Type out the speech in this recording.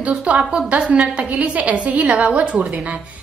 दोस्तों आपको 10 मिनट तक के लिए इसे ऐसे ही लगा हुआ छोड़ देना है।